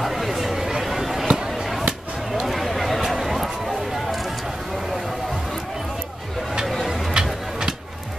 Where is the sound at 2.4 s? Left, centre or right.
Centre.